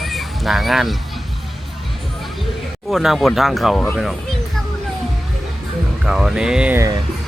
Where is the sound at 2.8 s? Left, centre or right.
Centre.